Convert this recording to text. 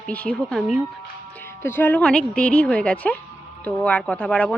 পিসি হোক আমি হোক। তো চলো, অনেক দেরি হয়ে গেছে, তো আর কথা বাড়াবো।